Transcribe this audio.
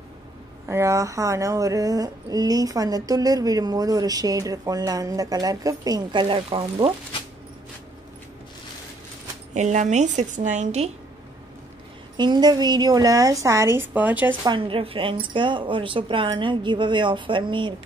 அழகான ஒரு லீஃப், அந்த துளிர் விடும்போது ஒரு ஷேட் இருக்கும்ல, அந்த கலருக்கு pink colour combo. எல்லாமே 690. இந்த வீடியோவில் சாரீஸ் பர்ச்சேஸ் பண்ணுற ஃப்ரெண்ட்ஸ்க்கு ஒரு சூப்பரான கிவ் அவே ஆஃபருமே இருக்குது.